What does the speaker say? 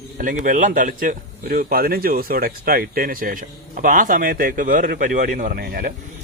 അല്ലെങ്കിൽ വെള്ളം തളിച്ച് ഒരു 15 ദിവസത്തോടെ എക്സ്ട്രാ ഇട്ടതിന് ശേഷം, അപ്പോൾ ആ സമയത്തേക്ക് വേറൊരു പരിപാടി എന്ന് പറഞ്ഞു കഴിഞ്ഞാൽ